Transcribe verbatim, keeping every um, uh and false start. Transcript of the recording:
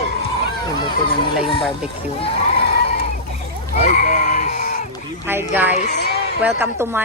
Luluto na nila yung barbecue. Hi guys. Hi guys. Welcome to my